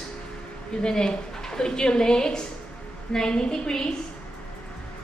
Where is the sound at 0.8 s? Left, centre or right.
Left.